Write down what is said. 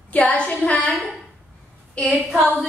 Cash in hand 8,000।